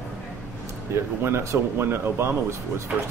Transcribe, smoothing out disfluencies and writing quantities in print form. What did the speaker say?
Yeah, when Obama was first